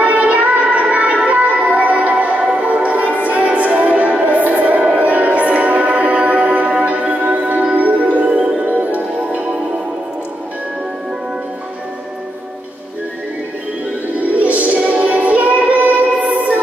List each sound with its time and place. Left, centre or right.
0.0 s music: right
14.1 s music: right